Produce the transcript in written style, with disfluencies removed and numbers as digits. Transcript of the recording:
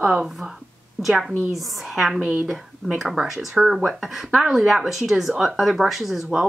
of Japanese handmade makeup brushes. Not only that, but she does other brushes as well.